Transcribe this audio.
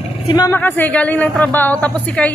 Si Mama kasi galing ng trabaho, tapos si Kai.